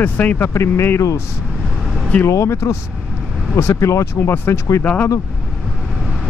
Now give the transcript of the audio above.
60 primeiros quilômetros, você pilote com bastante cuidado.